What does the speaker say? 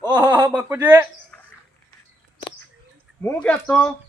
ઓહો બકુજી. હું કહેતો.